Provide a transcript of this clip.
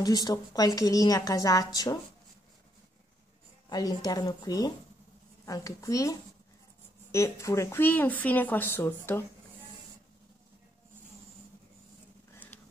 Giusto qualche linea a casaccio all'interno qui, anche qui e pure qui, infine qua sotto.